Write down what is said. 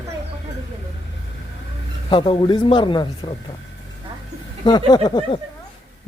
आता उडीच मारणार श्रद्धा.